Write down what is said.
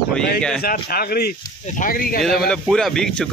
और ये क्या है? साथ ठाकरी, ठाकरी का ये तो मतलब पूरा भीग चुका।